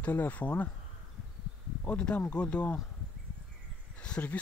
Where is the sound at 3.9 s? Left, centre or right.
Centre.